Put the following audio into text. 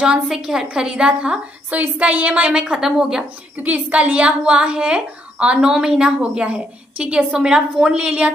से खरीदा था। सो इसका EMI में ख़त्म हो गया क्योंकि इसका लिया हुआ है 9 महीना हो गया है, ठीक है। सो मेरा फ़ोन ले लिया।